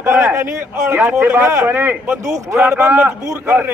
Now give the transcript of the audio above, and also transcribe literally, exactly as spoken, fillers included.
नहीं, बंदूक ठाण पर मजबूर कर रहे।